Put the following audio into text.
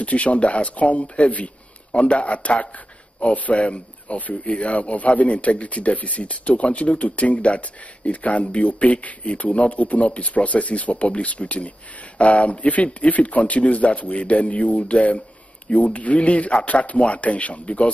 Institution that has come heavy under attack of having integrity deficit to continue to think that it can be opaque, it will not open up its processes for public scrutiny. If it continues that way, then you would really attract more attention because